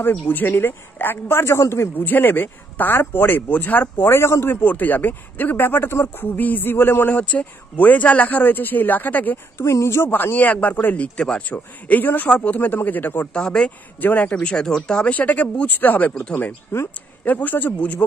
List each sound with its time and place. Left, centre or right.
0.0 s a man's voice: left
2.0 s a man's voice: left
7.1 s speech: left
9.6 s speech: left
10.3 s speech: left
11.0 s speech: centre
11.4 s a man's voice: left
13.3 s speech: centre
13.9 s a man's voice: left
17.2 s speech: left